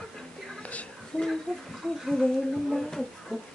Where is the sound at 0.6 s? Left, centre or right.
Left.